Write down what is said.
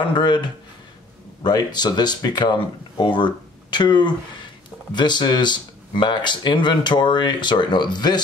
100, right? So this become over 2. This is max inventory. Sorry, no, this